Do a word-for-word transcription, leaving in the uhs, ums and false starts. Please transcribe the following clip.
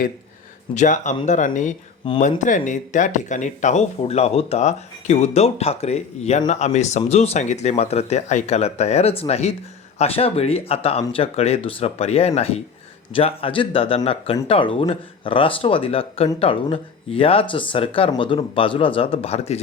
ज्या आमदारांनी, मंत्र्यांनी त्या ठिकाणी टाहो फोडला होता की उद्धव ठाकरे यांना आम्ही समजून सांगितले, मात्र ते ऐकायला तयारच नाहीत. अशा वेळी आता आमच्याकडे दुसरा पर्याय नाही. ज्या अजितदादांना कंटाळून, राष्ट्रवादीला कंटाळून याच सरकारमधून बाजूला जात भारतीय.